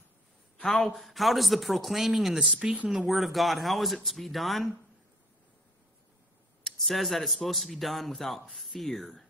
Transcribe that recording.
How does the proclaiming and the speaking the word of God, how is it to be done? It says that it's supposed to be done without fear.